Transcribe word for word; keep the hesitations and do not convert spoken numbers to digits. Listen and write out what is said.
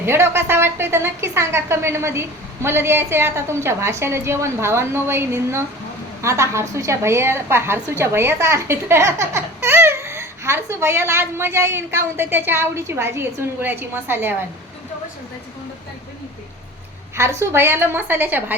हेडो कसा वाटतोय तर नक्की सांगा कमेंटमध्ये. मला द्यायचंय आता तुमच्या भाषेला जेवण भावांनो बहिणींनो. आता हरसूच्या भैया हरसूच्या भैयाचा आले, हरसू भैयाला आज मजा येईन, काहून तर त्याच्या आवडीची भाजी आहे चुनगुळ्याची मसाल्यावाली. तुमच्या वशंताच्या तोंडात काही पण येते. हरसू भैयाला मसाल्याच्या भाजी.